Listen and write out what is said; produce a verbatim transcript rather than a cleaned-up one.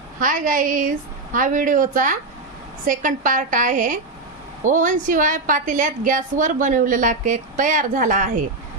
Hi guys, हा व्हिडिओचा second part आहे. Oven शिवाय पातेल्यात गॅसवर बनवलेला केक तयार झाला आहे.